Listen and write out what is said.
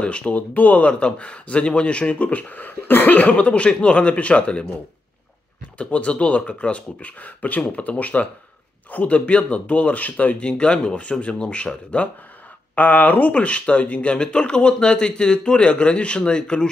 Что вот доллар, там, за него ничего не купишь, потому что их много напечатали, мол. Так вот, за доллар как раз купишь. Почему? Потому что худо-бедно доллар считают деньгами во всем земном шаре, да? А рубль считают деньгами только вот на этой территории, ограниченной колючей.